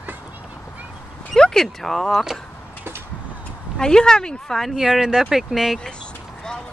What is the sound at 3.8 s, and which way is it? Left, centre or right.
Speech, centre.